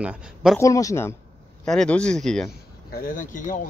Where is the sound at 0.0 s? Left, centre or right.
Centre.